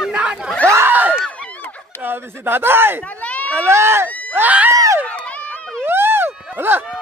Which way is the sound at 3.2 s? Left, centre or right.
Left.